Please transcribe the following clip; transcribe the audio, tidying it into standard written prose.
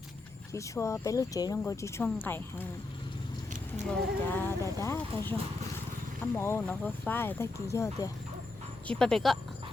Tsis tshua, peb lub tsev zoo nkaus tsis tshua nqaim heev, zoo nkaus cav dav dav tag zog. Ab mos no fab fab tag kis yog tias tsis pais pem koj.